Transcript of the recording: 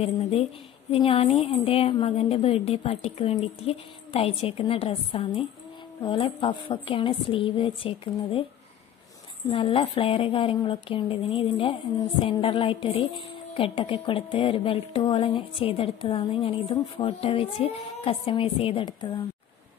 വരുന്നത്. ഇത് ഞാൻ എന്റെ മകന്റെ ബർത്ത്ഡേ പാർട്ടിക്ക് വേണ്ടിയിട്ട് തയ്ച്ചേക്കുന്ന ഡ്രസ്സാണ്. അതുപോലെ പഫൊക്കെയാണ് സ്ലീവ് വെച്ചേക്കുന്നത്. നല്ല ഫ്ലെയർ കാര്യങ്ങളൊക്കെ ഉണ്ട് ഇതിന്. ഇതിന്റെ സെൻറ്ററിലായിട്ടൊരു കെട്ടൊക്കെ കൊടുത്ത് ഒരു ബെൽറ്റ് പോലെ ചെയ്തെടുത്തതാണ്. ഞാനിതും ഫോട്ടോ വെച്ച് കസ്റ്റമൈസ് ചെയ്തെടുത്തതാണ്.